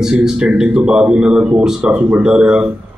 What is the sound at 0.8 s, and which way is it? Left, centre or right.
A man's voice, right.